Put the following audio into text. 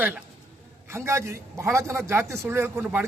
ಇಲ್ಲ. ಹಾಗಾಗಿ ಬಹಳ ಜನ ಜಾತಿ ಸುಳ್ಳು ಹೇಳ್ಕೊಂಡು ಬಾಡಿಗೆ.